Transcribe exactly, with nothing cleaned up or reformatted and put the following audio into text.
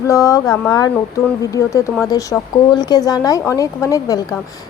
Blog. আমার নতুন ভিডিওতে তোমাদের সকলকে জানাই অনেক অনেক welcome.